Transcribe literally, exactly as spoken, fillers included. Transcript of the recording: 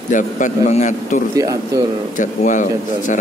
Dapat mengatur diatur jadwal, jadwal secara.